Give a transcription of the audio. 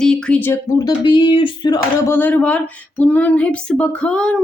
Yıkayacak. Burada bir sürü arabaları var. Bunların hepsi bakar.